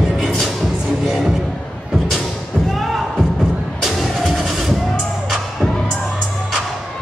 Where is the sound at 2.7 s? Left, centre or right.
Centre.